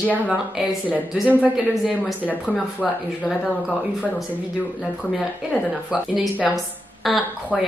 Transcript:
GR20. Elle, c'est la deuxième fois qu'elle le faisait, moi c'était la première fois et je le répète encore une fois dans cette vidéo, la première et la dernière fois. Une expérience incroyable.